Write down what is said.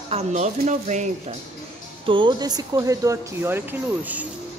a R$ 9,90. Todo esse corredor aqui, olha que luxo.